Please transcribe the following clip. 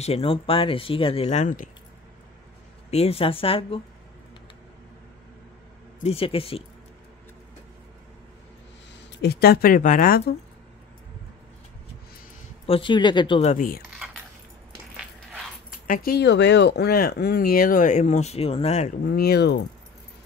Dice, no pare, sigue adelante. ¿Piensas algo? Dice que sí. ¿Estás preparado? Posible que todavía. Aquí yo veo un miedo emocional, un miedo.